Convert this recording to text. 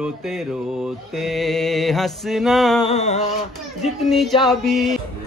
रोते रोते हंसना जितनी चाबी।